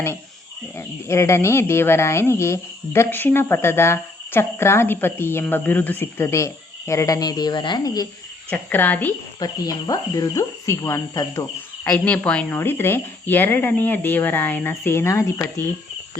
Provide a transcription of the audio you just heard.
ಎರಡನೇ ದೇವರಾಯನಿಗೆ ದಕ್ಷಿಣ ಪಥದ ಚಕ್ರಾಧಿಪತಿ ಎಂಬ ಬಿರುದು ಸಿಗ್ತದೆ. ಎರಡನೇ ದೇವರಾಯನಿಗೆ ಚಕ್ರಾಧಿಪತಿ ಎಂಬ ಬಿರುದು ಸಿಗುವಂಥದ್ದು. ಐದನೇ ಪಾಯಿಂಟ್ ನೋಡಿದರೆ, ಎರಡನೆಯ ದೇವರಾಯನ ಸೇನಾಧಿಪತಿ.